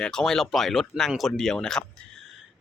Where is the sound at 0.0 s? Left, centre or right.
Centre.